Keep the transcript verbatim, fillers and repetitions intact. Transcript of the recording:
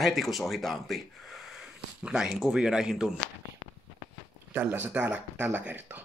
Heti kun se on hitaampi. Mut näihin kuviin ja näihin tunnelmiin. Tällä se täällä, tällä kertaa.